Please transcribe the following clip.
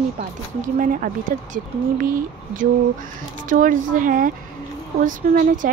नहीं पाती, क्योंकि मैंने अभी तक जितनी भी जो स्टोर्स हैं उसमें मैंने चेक।